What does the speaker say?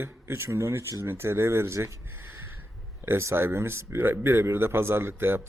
3 milyon 300 bin TL verecek ev sahibimiz. Birebir de pazarlıkta yaptık.